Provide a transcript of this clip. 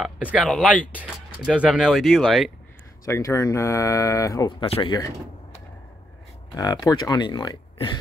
It's got a light. It does have an LED light, so I can turn, oh, that's right here. Porch awning light.